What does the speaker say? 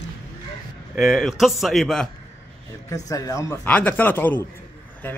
القصة إيه بقى؟ القصة اللي هم في عندك ثلاث عروض.